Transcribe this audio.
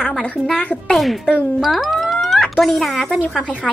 ออกมาแล้วคือหน้าคือเต่งตึงมาก ตัวนี้นะจะมีความคล้าย